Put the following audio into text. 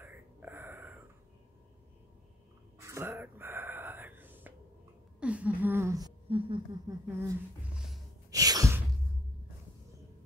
Batman.